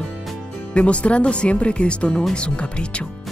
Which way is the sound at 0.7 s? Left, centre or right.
Left.